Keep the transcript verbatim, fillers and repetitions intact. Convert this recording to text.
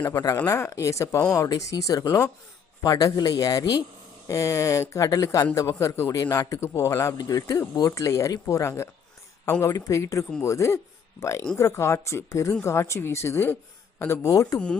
என்ன பண்ணுறாங்கன்னா, ஏசப்பாவும் அவருடைய சீசர்களும் படகுல ஏறி அஹ், கடலுக்கு அந்த பக்கம் இருக்கக்கூடிய நாட்டுக்கு போகலாம் அப்படின்னு சொல்லிட்டு போட்டில் ஏறி போகிறாங்க. அவங்க அப்படி போய்கிட்டு இருக்கும்போது பயங்கர காற்று, பெருங்காற்று வீசுது. அந்த போட்டு.